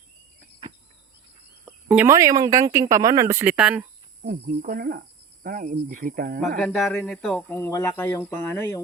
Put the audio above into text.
Nya mo ni imong gangking pa mo nang duslitan. Oh, hingko na na. Kanang duslitan na. Maganda rin ito kung wala kayong pang ano, yung